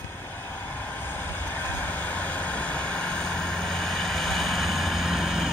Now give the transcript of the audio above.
(no speech)